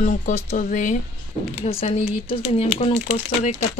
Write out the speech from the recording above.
Un costo de los anillitos venían con un costo de